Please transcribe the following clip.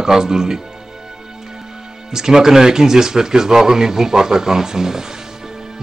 Կազդուրվի։ Իսկ հիմա կներեք ինձ, ես պետք է զբաղվեմ իմ բուն պարտականություններով։